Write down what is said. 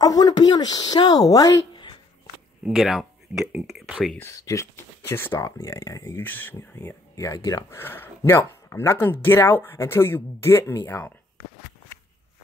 I want to be on the show, right? Get out. Please. Just stop. Yeah. You just, yeah, get out. No, I'm not gonna get out until you get me out.